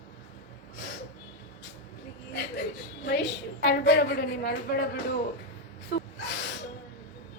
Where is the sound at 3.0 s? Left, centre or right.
Left.